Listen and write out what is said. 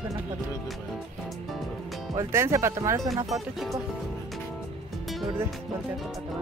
Una foto. Voltéense para tomarse una foto, chicos. Lourdes, volteate para tomar.